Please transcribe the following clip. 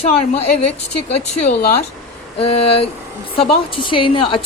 Açar mı? Evet, çiçek açıyorlar. Sabah çiçeğini